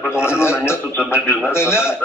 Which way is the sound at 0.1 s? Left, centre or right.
Left.